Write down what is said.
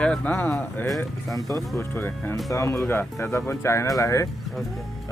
आहेत ना, हे संतोष पोस्टोरे यांचा मुलगा, त्याचा पण चॅनल आहे. ओके.